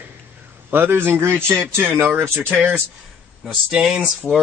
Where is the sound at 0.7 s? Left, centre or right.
Right.